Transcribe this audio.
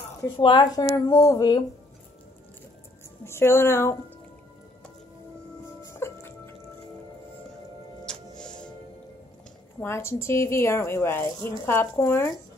Just watching a movie. Chilling out. Watching TV, aren't we, Riley? Eating popcorn.